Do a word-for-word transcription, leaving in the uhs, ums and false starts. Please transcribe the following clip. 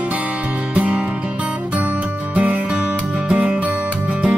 (no speech)